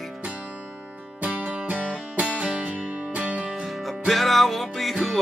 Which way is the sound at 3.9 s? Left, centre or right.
Centre.